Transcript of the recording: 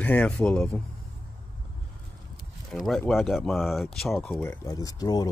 Handful of them. And right where I got my charcoal at, I just throw it